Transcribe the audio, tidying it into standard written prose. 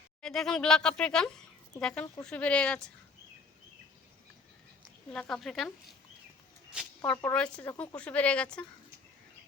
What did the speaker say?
এই দেখেন black African, দেখেন কুশি বেরিয়ে গেছে। ব্ল্যাক আফ্রিকান পরপর রয়েছে, দেখুন কুশি বেরিয়ে গেছে।